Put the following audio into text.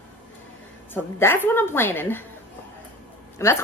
So that's what I'm planning. And that's